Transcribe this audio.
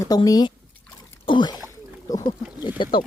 ตรงนี้ โอ้ย โอ้ยเดี๋ยวจะตก